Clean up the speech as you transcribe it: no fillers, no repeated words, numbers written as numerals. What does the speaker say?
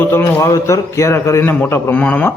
તલનું વાવેતર ક્યારે કરીને મોટા પ્રમાણમાં.